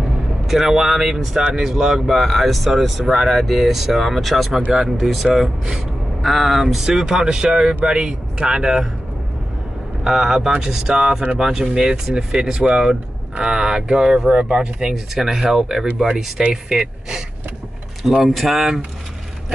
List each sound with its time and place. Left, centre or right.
0.5 s speech: centre
10.0 s speech: centre
18.0 s speech: centre